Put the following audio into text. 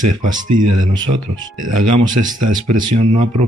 Se fastidia de nosotros. Hagamos esta expresión no apropiada.